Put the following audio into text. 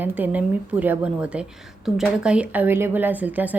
आणि त्यांना मी पुऱ्या बनवत आहे. तुमच्याकडे काही अवेलेबल असेल त्या.